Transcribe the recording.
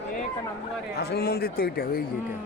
আসল মন্দির তো ওইটা, ওই যেটা।